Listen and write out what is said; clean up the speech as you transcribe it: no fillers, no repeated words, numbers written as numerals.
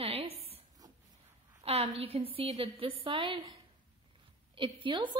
Nice. You can see that this side, it feels